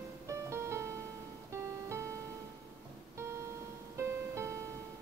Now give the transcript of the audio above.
(no speech)